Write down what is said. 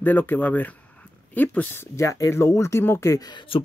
De lo que va a haber. Y pues ya es lo último que.